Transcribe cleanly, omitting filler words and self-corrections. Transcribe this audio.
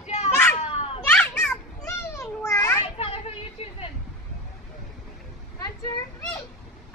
Job. That's not playing one. All right, Tyler, who are you choosing? Hunter? Me.